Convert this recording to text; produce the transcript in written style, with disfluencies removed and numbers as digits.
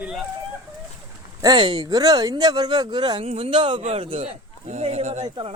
ಏಯ್ ಗುರು, ಹಿಂದೆ ಬರ್ಬೇಕು ಗುರು, ಹಂಗ್ ಮುಂದೆ ಹೋಗ್ಬಾರ್ದು.